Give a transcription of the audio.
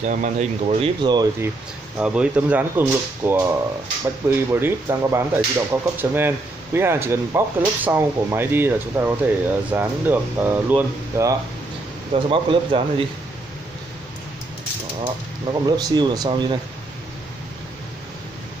Màn hình của Brief rồi thì với tấm dán cường lực của BlackBerry Priv đang có bán tại di động cao cấp.vn, quý hàng chỉ cần bóc cái lớp sau của máy đi là chúng ta có thể dán được luôn. Đó, chúng ta sẽ bóc cái lớp dán này đi. Đó, nó có một lớp siêu là sau như này.